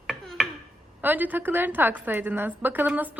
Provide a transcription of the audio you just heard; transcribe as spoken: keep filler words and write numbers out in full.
Önce takılarını taksaydınız. Bakalım nasıl.